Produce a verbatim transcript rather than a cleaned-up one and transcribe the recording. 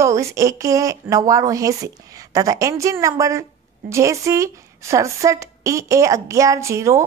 ચોવીસ એકે નવ્વાણું એંસી તથા એન્જિન નંબર જેસી સડસઠ ઈ એ અગિયાર જીરો.